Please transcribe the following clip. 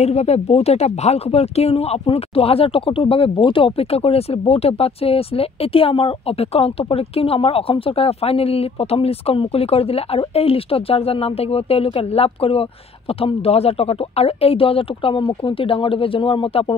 বাবে বহুত এটা ভাল খবৰ, কিয়নো আপোনালোকে 10,000 টকাটোৰ বাবে বহুতে অপেক্ষা কৰি আছিলে, বহুতে বাট চাই আছিলে। এতিয়া আমাৰ অপেক্ষা অন্ত পৰিল, কিয়নো আমাৰ অসম চৰকাৰে ফাইনেলি প্ৰথম লিষ্টখন মুকলি কৰি দিলে আৰু এই লিষ্টত যাৰ যাৰ নাম থাকিব তেওঁলোকে লাভ কৰিব প্ৰথম 10,000 টকাটো। আৰু এই 10,000 টকাটো আমাৰ মুখ্যমন্ত্ৰী ডাঙৰদেৱে জনোৱাৰ মতে আপোনালোকে।